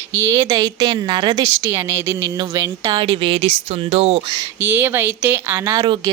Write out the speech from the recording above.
ఏదైతే నరదిష్టి అనేది నిన్ను వెంటాడి వేధిస్తుందో, ఏవైతే అనారోగ్య